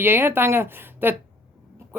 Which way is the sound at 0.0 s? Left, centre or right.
Right.